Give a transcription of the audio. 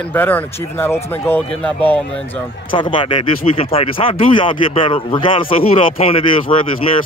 Getting better and achieving that ultimate goal, getting that ball in the end zone. Talk about that this week in practice. How do y'all get better, regardless of who the opponent is, whether it's Mary